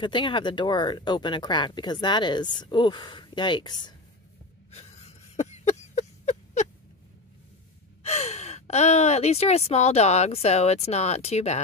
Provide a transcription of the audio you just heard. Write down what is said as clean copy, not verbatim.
Good thing I have the door open a crack because that is, oof, yikes. Oh, at least you're a small dog, so it's not too bad.